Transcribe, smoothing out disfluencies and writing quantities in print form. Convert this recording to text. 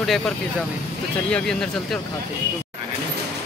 Dapper pizza में। तो चलिए अभी अंदर चलते हैं और खाते हैं।